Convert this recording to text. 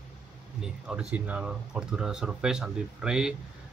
Ini original Cordura Surface anti fray.